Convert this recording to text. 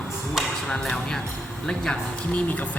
ถ้วยเพราะฉะนั้นแล้วเนี่ย และอย่างที่นี่มีกาแฟ